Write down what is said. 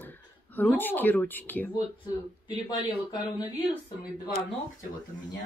Ручки, ручки. Вот переболела коронавирусом, и два ногтя вот у меня.